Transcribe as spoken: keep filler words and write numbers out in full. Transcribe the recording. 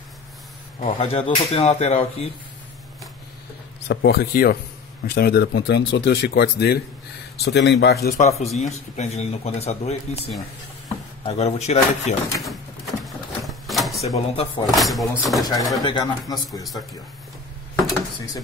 Ó, o radiador só tem na lateral aqui. Essa porca aqui, ó. Onde tá meu dedo apontando. Soltei os chicotes dele. Soltei lá embaixo dois parafusinhos que prendem ele no condensador e aqui em cima. Agora eu vou tirar ele aqui, ó. O cebolão tá fora. O cebolão, se deixar ele, vai pegar na, nas coisas. Tá aqui, ó. Sem cebolão.